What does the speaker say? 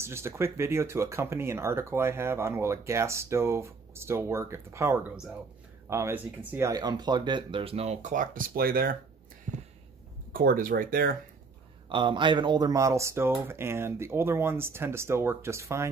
This is just a quick video to accompany an article I have on will a gas stove still work if the power goes out. As you can see, I unplugged it. There's no clock display there. Cord is right there. I have an older model stove, and the older ones tend to still work just fine.